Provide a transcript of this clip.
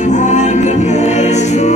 And a place to